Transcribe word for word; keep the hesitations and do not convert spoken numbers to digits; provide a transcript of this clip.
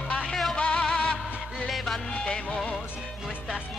A Jehová levantemos nuestras.